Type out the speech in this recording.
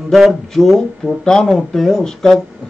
अंदर जो प्रोटॉन होते हैं उसका।